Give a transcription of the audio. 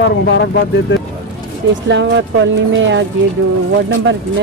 मुबारकबाद देते। इस्लामाबाद कॉलोनी में आज ये जो वार्ड नंबर